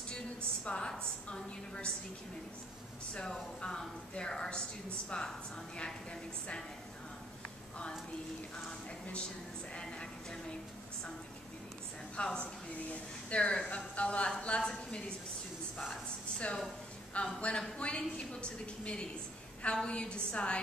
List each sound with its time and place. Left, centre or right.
0.7 s a woman's voice: centre
3.2 s a woman's voice: centre
9.8 s a woman's voice: centre
12.2 s a woman's voice: left
15.9 s a woman's voice: left